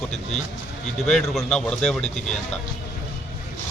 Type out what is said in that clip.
ಕೊಟ್ಟಿದ್ವಿ, ಈ ಡಿವೈಡರ್ಗಳನ್ನ ಒಡೆದೇ ಹೊಡಿತೀವಿ ಅಂತ.